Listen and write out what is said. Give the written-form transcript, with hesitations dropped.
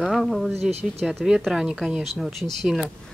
Вот здесь, видите, от ветра они, конечно, очень сильно.